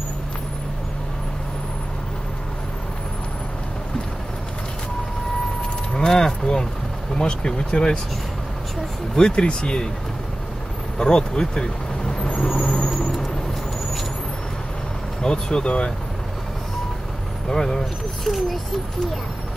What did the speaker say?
На, вон, бумажкой вытирайся. Вытрись ей. Рот вытри. Вот все, давай. Давай, давай. Еще на щеке.